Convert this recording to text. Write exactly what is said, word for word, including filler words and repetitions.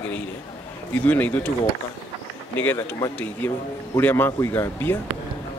Yagĩrĩire ithuĩ na ithuĩ tũgoka nĩgetha tũmateithie ũrĩa makũiga mbia.